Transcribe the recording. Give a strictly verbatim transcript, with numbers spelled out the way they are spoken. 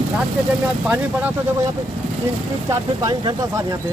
रात के टाइम में आज पानी पड़ा तो देखो यहाँ पे तीन फीट चार फीट पानी चढ़ता साहब यहाँ पे।